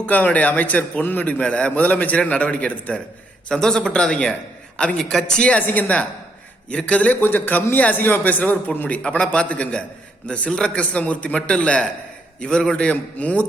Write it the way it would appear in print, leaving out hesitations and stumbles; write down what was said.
திமுகவுடைய அமைச்சர் பொன்முடி மேல முதலமைச்சரே நடவடிக்கை எடுத்துட்டாரு. சந்தோஷப்பட்டுறாதீங்க, அவங்க கட்சியே அசிங்கம்தான். இருக்கிறதுலே கொஞ்சம் கம்மியா அசிங்கமா பேசுறவர் பொன்முடி. அப்பனா பாத்துக்கோங்க, இந்த சில்ற கிருஷ்ணமூர்த்தி மட்டும் இல்ல, இவர்களுடைய மூத்த